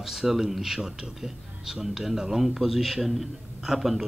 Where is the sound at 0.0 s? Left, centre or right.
Centre.